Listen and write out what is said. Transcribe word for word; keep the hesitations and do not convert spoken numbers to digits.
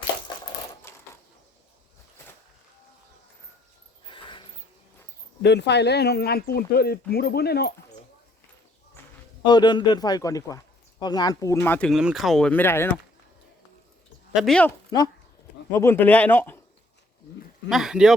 เดินไฟเลยเนาะงานปูนเตอะหมูระบุนได้เนาะ เออเดินเดินไฟก่อนดีกว่าเพองานปูนมาถึงแล้วมันเข้าไปไม่ได้แล้วเนาะ แป๊บเดียวเนาะ มาบุญไปเรื่อยเนาะ มาเดี๋ยว